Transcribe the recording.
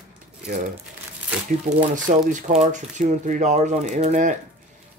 If people want to sell these cards for $2 and $3 on the internet,